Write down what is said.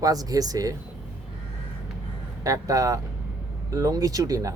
পাশ ঘেঁষে একটা লঙ্গিচুডিনাল।